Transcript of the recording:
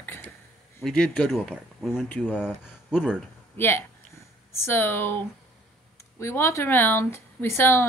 We did go to a park. We went to Woodward. Yeah. So we walked around. We sat on